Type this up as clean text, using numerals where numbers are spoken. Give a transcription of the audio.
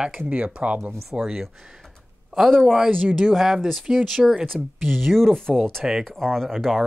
That can be a problem for you. Otherwise, you do have this Future. It's a beautiful take on a